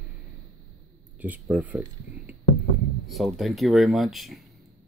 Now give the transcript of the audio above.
Just perfect. So thank you very much.